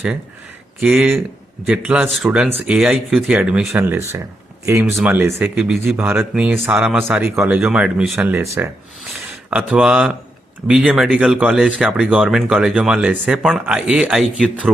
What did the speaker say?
છે કે જેટલા સ્ટુડન્ટ્સ એઆઈક્યુથી એડમિશન લેશે, એઇમ્સમાં લેશે કે બીજી ભારતની સારામાં સારી કોલેજોમાં એડમિશન લેશે અથવા બીજે મેડિકલ કોલેજ કે આપણી ગવર્મેન્ટ કોલેજોમાં લેશે, પણ આ એઆઈક્યુ થ્રુ.